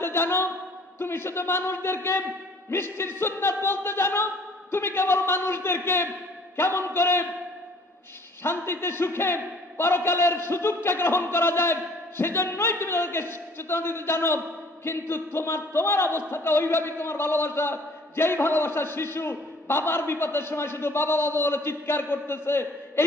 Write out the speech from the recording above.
জানো, তুমি শুধু মানুষদেরকে মিষ্টির সুন্নাত বলতে জানো, তুমি কেবল মানুষদেরকে কেমন করে শান্তিতে সুখে পরকালের সুযোগটা গ্রহণ করা যায় সেজন্যই তুমি তাদেরকে চেতনা দিতে জানো, কিন্তু তোমার অবস্থাটা ওইভাবেই তোমার ভালোবাসা, যেই ভালোবাসা শিশু বাবার বিপদের সময় শুধু বাবা বাবা বলে চিৎকার করতেছে। এই।